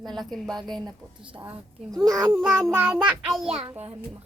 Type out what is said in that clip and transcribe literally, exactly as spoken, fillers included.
Malaking bagay na po to sa akin. Na na na na ayang. Paano.